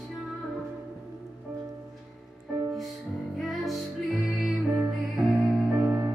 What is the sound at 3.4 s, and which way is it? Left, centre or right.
Music, centre.